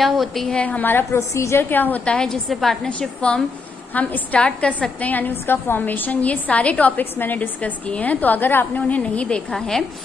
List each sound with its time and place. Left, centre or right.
0.0 s a woman's voice: centre
0.6 s a woman's voice: left
1.3 s a woman's voice: left
1.6 s a woman's voice: left
2.0 s a woman's voice: centre
3.0 s a woman's voice: centre; by 8.8 s left
8.8 s a woman's voice: left
9.5 s a woman's voice: centre